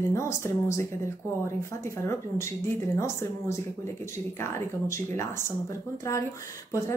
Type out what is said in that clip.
Nostre musiche del cuore. Infatti fare proprio un CD delle nostre musiche, quelle che ci ricaricano, ci rilassano, per contrario, potrebbe